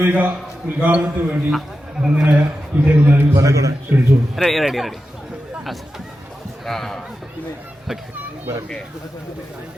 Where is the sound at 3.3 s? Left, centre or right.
Right.